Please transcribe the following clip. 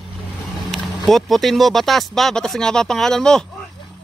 Putputin mo, Batas ba? Batas nga ba pangalan mo?